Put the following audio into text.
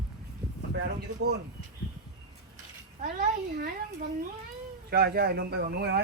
มันไปหาลมอยู่ทุกคน ไปเลยหาลงฝั่งนู้น ใช่ใช่ลมไปฝั่งนู้นไหม